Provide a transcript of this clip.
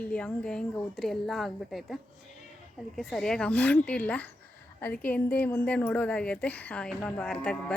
ಇಲ್ಲಿ ಹಂಗೆ ಹಿಂಗೆ ಉದ್ರಿ ಎಲ್ಲ ಆಗಿಬಿಟ್ಟೈತೆ. ಅದಕ್ಕೆ ಸರಿಯಾಗಿ ಅಮೌಂಟ್ ಇಲ್ಲ. ಅದಕ್ಕೆ ಹಿಂದೆ ಮುಂದೆ ನೋಡೋದಾಗೈತೆ. ಇನ್ನೊಂದು ವಾರದಾಗ.